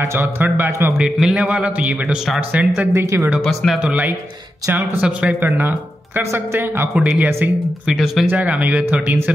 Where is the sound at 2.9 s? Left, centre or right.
Right.